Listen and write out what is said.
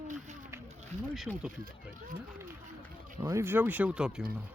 No i się utopił tutaj. Nie? No i wziął i się utopił. No.